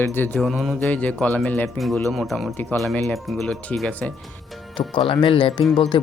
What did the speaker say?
যে জোন অনুযায়ী যে কলামের ল্যাপিংগুলো, মোটামুটি কলামের ল্যাপিংগুলো ঠিক আছে। তো কলামের ল্যাপিং বলতে